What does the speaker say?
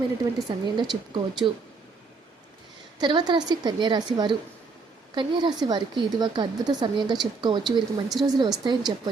సమయంగా చెప్పుకోవచ్చు. తర్వాత రాశి కన్యారాశి వారు. కన్యారాశి వారికి ఇది ఒక అద్భుత సమయంగా చెప్పుకోవచ్చు. వీరికి మంచి రోజులు వస్తాయని చెప్పవచ్చు.